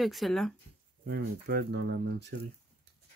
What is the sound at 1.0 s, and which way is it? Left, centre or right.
Speech, right.